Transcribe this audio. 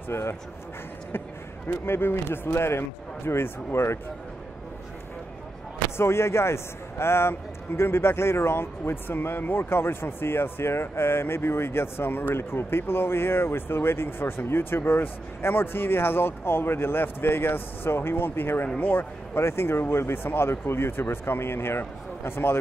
Maybe we just let him do his work. So yeah, guys, I'm gonna be back later on with some more coverage from CES here. Maybe we get some really cool people over here. We're still waiting for some YouTubers. MRTV has already left Vegas, so he won't be here anymore. But I think there will be some other cool YouTubers coming in here and some other